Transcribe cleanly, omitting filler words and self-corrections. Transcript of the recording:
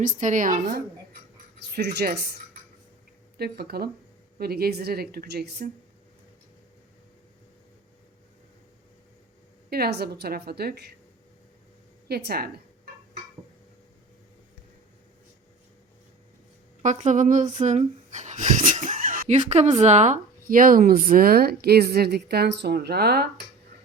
Tereyağını süreceğiz. Dök bakalım. Böyle gezdirerek dökeceksin. Biraz da bu tarafa dök. Yeterli. Baklavamızın yufkamıza yağımızı gezdirdikten sonra.